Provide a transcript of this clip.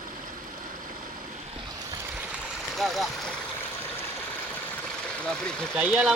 கையால.